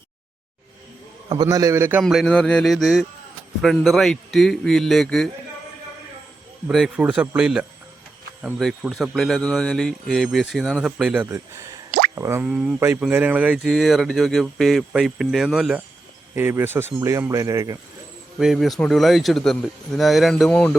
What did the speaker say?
അപ്പോൾ നിലവിലെ കംപ്ലൈൻറ്റ് എന്ന് പറഞ്ഞാൽ ഇത് front right വീലിലേക്ക് brake fluid supply ഇല്ല. Brake fluid supply ഇല്ലാത്തതെന്ന് പറഞ്ഞാൽ ABS നിന്നാണ് സപ്ലൈ ഇല്ലാത്തത്. അപ്പോൾ നമ്മൾ പൈപ്പും കാര്യങ്ങളൊക്കെ അഴിച്ച് എയറടിച്ച് നോക്കിയപ്പോൾ പൈപ്പിന്റെ ഒന്നുമല്ല, ABS assembly complaint ആയിരിക്കണം. അപ്പോൾ ABS module അഴിച്ചെടുത്തിട്ടുണ്ട്. ഇതിനാകെ രണ്ട് മൗണ്ട്.